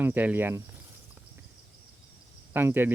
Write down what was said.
ตั้งใจเรียน ตั้งใจ